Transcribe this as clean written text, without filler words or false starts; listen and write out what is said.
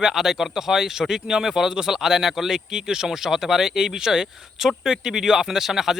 আদায় করতে হয়, সঠিক নিয়মে ফরজ গোসল আদায় না করলে কী কী সমস্যা হতে পারে, এই বিষয়ে ছোট্ট একটি ভিডিও আপনাদের সামনে হাজির।